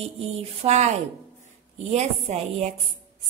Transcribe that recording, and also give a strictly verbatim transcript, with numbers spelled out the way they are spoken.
E five, S I X.